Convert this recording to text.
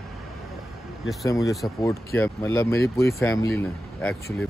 जिसने मुझे सपोर्ट किया, मतलब मेरी पूरी फैमिली ने एक्चुअली।